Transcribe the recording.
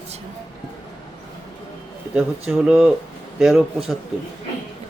আচ্ছা। এটা হচ্ছে হলো 1375।